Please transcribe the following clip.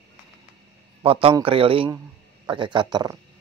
Potong keriling pakai cutter.